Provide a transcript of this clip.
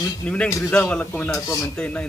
nimineng biridha wala ko mena kowa mente ena.